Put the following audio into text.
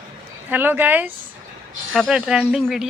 Hello guys, આપણે trending video.